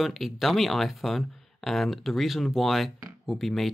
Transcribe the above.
A dummy iPhone, and the reason why will be made.